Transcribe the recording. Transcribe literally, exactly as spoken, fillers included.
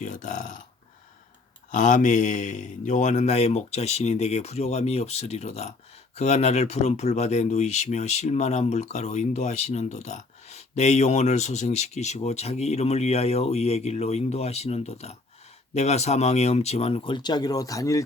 아멘. 여호와는 나의 목자시니 내게 부족함이 없으리로다. 그가 나를 푸른 풀밭에 누이시며 쉴만한 물가로 인도하시는도다. 내 영혼을 소생시키시고 자기 이름을 위하여 의의 길로 인도하시는도다. 내가 사망의 음침한 골짜기로 다닐.